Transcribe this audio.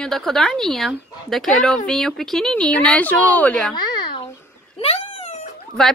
Da codorninha, daquele ovinho pequenininho, né, Júlia? Não. Vai.